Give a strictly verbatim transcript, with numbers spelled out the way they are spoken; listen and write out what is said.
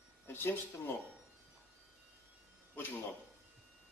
семьдесят это много. Очень много.